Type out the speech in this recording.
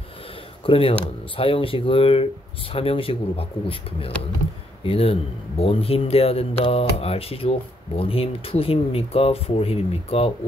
그러면 4형식을 3형식으로 바꾸고 싶으면 얘는 뭔 him 돼야 된다 아시죠? 뭔 him, to him입니까? for him입니까?